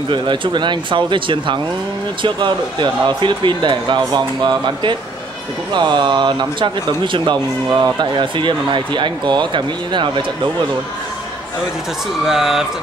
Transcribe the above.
Gửi lời chúc đến anh sau cái chiến thắng trước đội tuyển Philippines để vào vòng bán kết thì cũng là nắm chắc cái tấm huy chương đồng tại SEA Games lần này, thì anh có cảm nghĩ như thế nào về trận đấu vừa rồi? Thì thật sự là trận